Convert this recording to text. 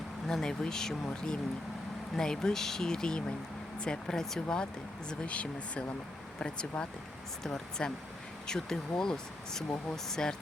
На найвищому рівні. Найвищий рівень – це працювати з вищими силами, працювати з Творцем, чути голос свого серця.